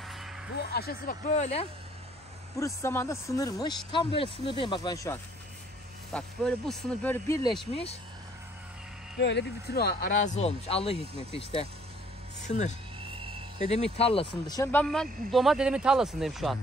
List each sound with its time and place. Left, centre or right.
0.0 s music: centre
0.5 s speech: left
2.6 s speech: centre
7.7 s speech: left
9.2 s speech: left
13.9 s speech: left; by 16.5 s centre